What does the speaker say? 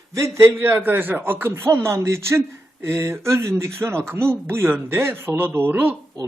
Ve sevgili arkadaşlar, akım sonlandığı için öz indüksiyon akımı bu yönde sola doğru.